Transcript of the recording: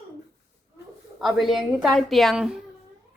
เอาไปเลี้ยงที่ใต้เตียง